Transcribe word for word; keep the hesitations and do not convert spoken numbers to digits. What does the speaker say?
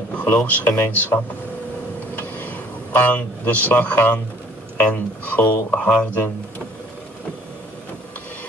Geloofsgemeenschap. Aan de slag gaan en volharden.